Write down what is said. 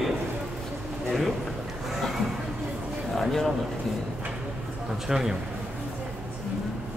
아니라면 어떻게? 난 채영이 형.